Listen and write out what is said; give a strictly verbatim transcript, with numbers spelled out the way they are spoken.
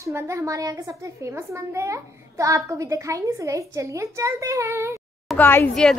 मंदिर हमारे यहाँ का सबसे फेमस मंदिर है, तो आपको भी दिखाएंगे। सो गाइस चलिए चलते हैं। गाइस ये।